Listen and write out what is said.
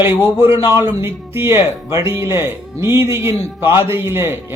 ஒவ்வொரு நாளும் நித்திய வழியிலே, நீதியின் பாதையிலே.